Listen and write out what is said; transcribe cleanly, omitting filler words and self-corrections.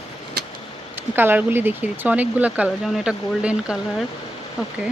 কালারগুলি দেখিয়ে দিচ্ছি, অনেকগুলো কালার, যেমন এটা গোল্ডেন কালার, ওকে।